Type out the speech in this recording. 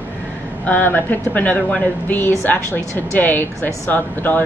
I picked up another one of these actually today because I saw that the Dollar